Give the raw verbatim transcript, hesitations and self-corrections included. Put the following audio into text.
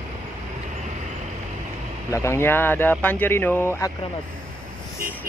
Belakangnya ada Panjerino Akramas.